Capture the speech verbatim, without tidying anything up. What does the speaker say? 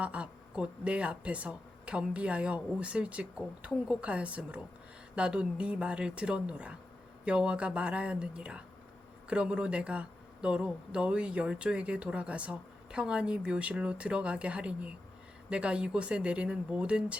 앞 곧 내 앞에서 겸비하여 옷을 찢고 통곡하였으므로 나도 네 말을 들었노라. 여호와가 말하였느니라. 그러므로 내가 너로 너의 열조에게 돌아가서 평안히 묘실로 들어가게 하리니 내가 이곳에 내리는 모든.